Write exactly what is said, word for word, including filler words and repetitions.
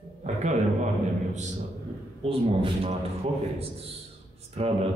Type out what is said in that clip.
Ar kādiem vārdiem jūs uzmundrinātu hokejistus strādāt?